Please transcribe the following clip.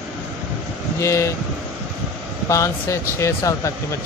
ये 5 से 6 साल तक के बच्चे।